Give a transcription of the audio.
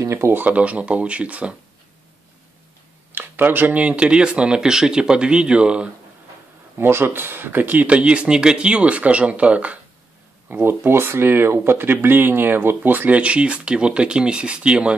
Неплохо должно получиться. Также мне интересно, напишите под видео, может, какие-то есть негативы, скажем так, вот после употребления, вот после очистки вот такими системами.